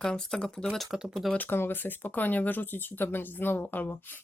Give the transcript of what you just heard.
Z tego pudełeczka to pudełeczko mogę sobie spokojnie wyrzucić i to będzie znowu albo